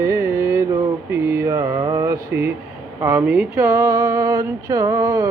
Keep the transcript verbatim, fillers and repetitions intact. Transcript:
পিয়াসী, আমি চঞ্চল।